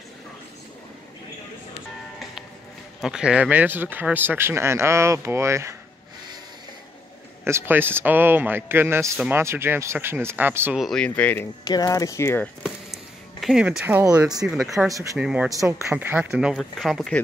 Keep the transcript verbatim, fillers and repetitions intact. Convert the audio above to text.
Okay, I made it to the car section, and oh boy. This place is, oh my goodness, the Monster Jam section is absolutely invading. Get out of here. I can't even tell that it's even the car section anymore. It's so compact and overcomplicated.